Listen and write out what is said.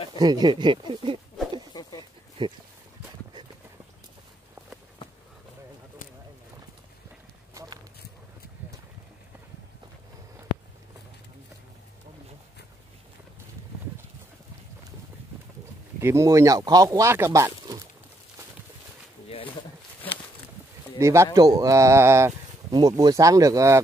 Kiếm mồi nhậu khó quá các bạn. Đi vác trụ một buổi sáng được.